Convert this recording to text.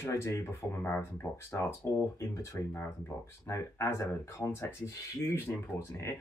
Should I do before my marathon block starts or in between marathon blocks? Now, as ever, the context is hugely important here.